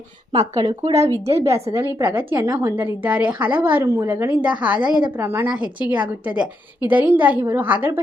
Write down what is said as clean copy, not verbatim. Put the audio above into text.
ಮಕ್ಕಳು ಕೂಡ ವಿದ್ಯಾಭ್ಯಾಸದಲ್ಲಿ ಪ್ರಗತಿಯನ್ನು ಹೊಂದಲಿದ್ದಾರೆ. ಹಲವಾರು ಮೂಲಗಳಿಂದ ಆದಾಯದ ಪ್ರಮಾಣ ಹೆಚ್ಚಿಗೆ ಆಗುತ್ತದೆ. ಇದರಿಂದ ಇವರು ಆಗರ್ಭ.